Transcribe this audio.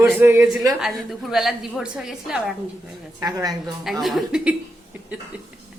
হয়ে গেছিল। আজ দুপুরবেলা ডিভোর্স হয়ে গেছিল, আবার এখন ঠিক হয়ে গেছে। এখন একদম। একদম।